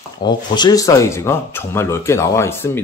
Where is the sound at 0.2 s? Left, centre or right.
Centre.